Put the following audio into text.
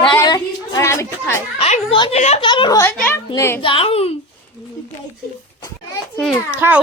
আর আমি একটু খাই। আর বলছি না কেমন হয়েছে? নে। দারুণ। খাও।